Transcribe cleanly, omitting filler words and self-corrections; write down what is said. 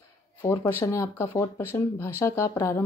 Fourth प्रश्न है आपका, फोर्थ प्रश्न, भाषा का प्रारंभ।